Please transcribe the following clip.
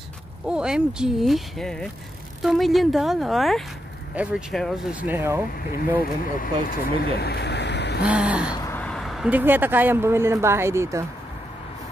OMG. Yeah. $2 million? Average houses now in Melbourne are close to a million. Hindi ko yata kayang bumili ng bahay dito.